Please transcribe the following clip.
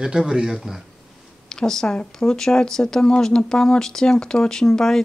Это вредно. Хасай, получается, это можно помочь тем, кто очень боится.